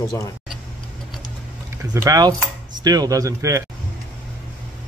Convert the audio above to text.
On. Because the valve still doesn't fit.